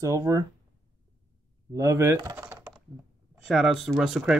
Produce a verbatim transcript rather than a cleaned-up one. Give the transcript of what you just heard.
Silver. Love it. Shout outs to WrestleCrate.